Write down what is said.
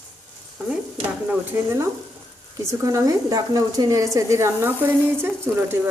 আমি ঢাকনা উঠিয়ে নিলাম। কিছুক্ষণ আমি ঢাকনা উঠিয়ে নেড়ে চেড়ে রান্নাও করে নিয়েছি। চুলোটি।